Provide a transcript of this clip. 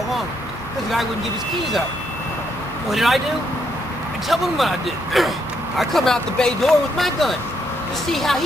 Long because the guy wouldn't give his keys up. What did I do? I told him what I did. I come out the bay door with my gun to see how he